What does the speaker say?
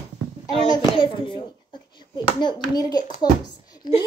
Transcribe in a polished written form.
I don't know if you guys can see me. Okay, wait, no, you need to get close. You need